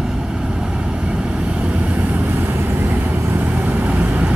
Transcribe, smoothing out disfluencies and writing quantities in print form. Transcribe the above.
(no speech)